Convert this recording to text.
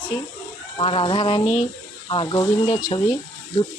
মা রাধারানী আর গোবিন্দের ছবি।